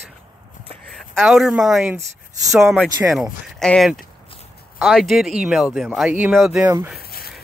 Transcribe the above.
Outerminds saw my channel, and I did email them. I emailed them.